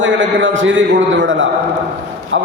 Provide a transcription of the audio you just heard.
குழந்தைகளுக்கு நாம் செய்தி கொடுத்து விடலாம்.